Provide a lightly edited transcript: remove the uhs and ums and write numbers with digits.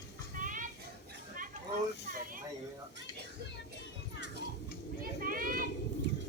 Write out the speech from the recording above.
โอ้ยใส่ข้างในเลยเนาะ